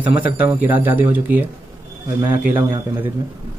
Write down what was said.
समझ सकता हूँ कि रात ज़्यादा हो चुकी है और मैं अकेला हूँ यहाँ पे मस्जिद में।